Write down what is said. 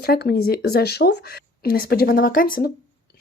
Страйк мені зайшов. Несподівана вакансія. Ну,